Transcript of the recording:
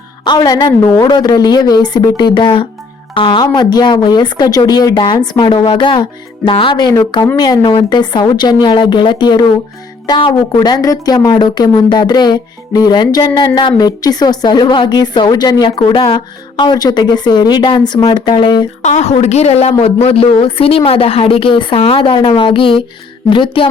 ಅವಳನ್ನ ನೋಡೋದ್ರಲ್ಲಿಯೇ ವ್ಯಯಿಸಿಬಿಟ್ಟಿದ್ದ. ಆ ಮಧ್ಯ ವಯಸ್ಕ ಜೋಡಿಯೇ ಡ್ಯಾನ್ಸ್ ಮಾಡುವಾಗ ನಾವೇನು ಕಮ್ಮಿ ಅನ್ನುವಂತೆ ಸೌಜನ್ಯಳ ಗೆಳತಿಯರು ತಾವು ಕೂಡ ನೃತ್ಯ ಮಾಡೋಕೆ ಮುಂದಾದ್ರೆ, ನಿರಂಜನನ್ನ ಮೆಚ್ಚಿಸೋ ಸಲುವಾಗಿ ಸೌಜನ್ಯ ಕೂಡ ಅವ್ರ ಜೊತೆಗೆ ಸೇರಿ ಡ್ಯಾನ್ಸ್ ಮಾಡ್ತಾಳೆ. ಆ ಹುಡುಗಿರೆಲ್ಲ ಮೊದ್ಮೊದ್ಲು ಸಿನಿಮಾದ ಹಾಡಿಗೆ ಸಾಧಾರಣವಾಗಿ ನೃತ್ಯ.